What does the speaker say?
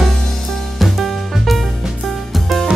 (no speech)